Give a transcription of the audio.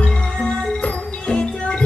เจ้า